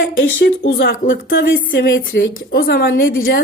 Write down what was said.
Eşit uzaklıkta ve simetrik. O zaman ne diyeceğiz?